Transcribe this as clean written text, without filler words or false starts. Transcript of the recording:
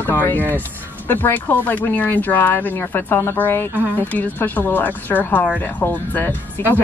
Car, yes. The brake hold, like when you're in drive and your foot's on the brake, if you just push a little extra hard, it holds it. So you can